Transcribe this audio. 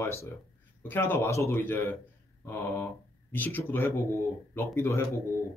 좋아했어요. 캐나다 와서도 이제 미식축구도 해보고 럭비도 해보고.